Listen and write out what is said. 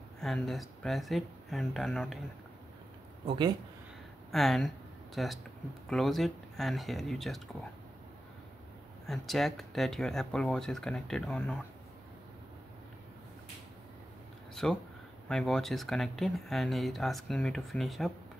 And just press it and turn it in. Okay, and just close it, and here you just go and check that your Apple Watch is connected or not. So my watch is connected and it's asking me to finish up.